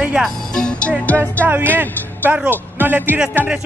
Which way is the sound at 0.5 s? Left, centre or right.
Centre.